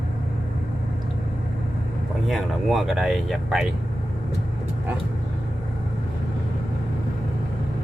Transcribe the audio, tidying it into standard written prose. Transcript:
พอแห้งแล้วงัวก็ได้อยากไป อะ